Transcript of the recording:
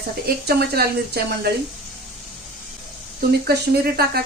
एक चमच लाल मिरची आहे मंडळी. तुम्ही काश्मीरी टाका.